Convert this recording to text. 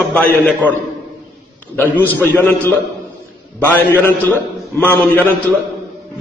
Baay nekkoon. Ndax Yuusufa yonent la, baayam yonent la, maamam yonent la.